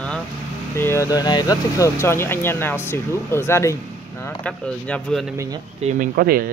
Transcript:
Đó. Thì đời này rất thích hợp cho những anh em nào sở hữu ở gia đình. Đó, cắt ở nhà vườn thì mình ấy, thì mình có thể.